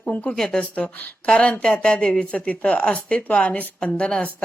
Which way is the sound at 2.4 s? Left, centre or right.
Left.